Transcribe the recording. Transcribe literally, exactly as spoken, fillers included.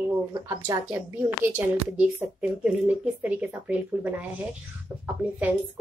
आप जाके अब भी उनके चैनल पे देख सकते हो कि उन्होंने किस तरीके से अप्रैल फूल बनाया है अपने फैंस को।